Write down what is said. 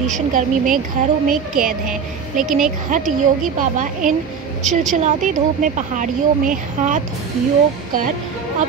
भीषण गर्मी में घरों में कैद हैं, लेकिन एक हठ योगी बाबा इन चिलचिलाती धूप में पहाड़ियों में हाथ योग कर।